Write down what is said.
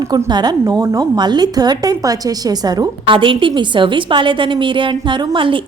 అనుకుంటున్నారా? No no, మళ్ళీ third time purchase చేశారు. అదేంటి మీ సర్వీస్ బాగాలేదని మీరే అంటున్నారు, మళ్ళీ.